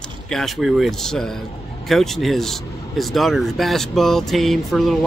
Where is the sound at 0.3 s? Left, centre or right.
Centre.